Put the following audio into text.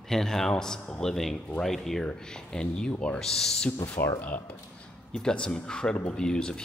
Penthouse living right here, and you are super far up. You've got some incredible views of